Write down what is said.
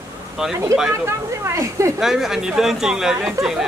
ตอนที่ผมไปคือ อันนี้คือหน้ากล้องใช่ไหม ได้อันนี้เรื่องจริงเลยเรื่องจริงเลย